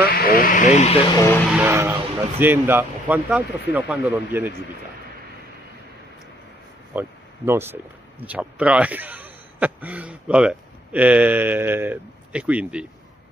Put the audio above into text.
O un ente o un'azienda o quant'altro fino a quando non viene giudicata. Poi, non sempre, diciamo, però vabbè. E quindi